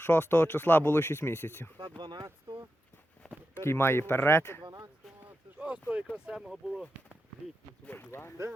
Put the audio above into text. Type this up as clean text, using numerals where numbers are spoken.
6 числа було 6 місяців. Та 12-го. Такий має перед. 12-го. Шостого, якраз семого було літній цього Івана.